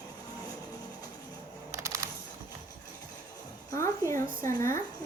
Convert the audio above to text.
Ne yapıyorsun sen ha?